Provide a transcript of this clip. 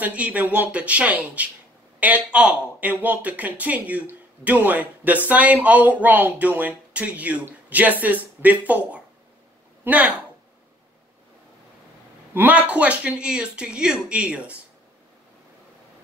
Even want to change at all and want to continue doing the same old wrongdoing to you just as before. Now, my question is to you is,